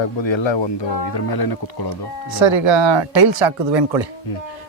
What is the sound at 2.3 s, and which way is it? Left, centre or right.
Speech, right.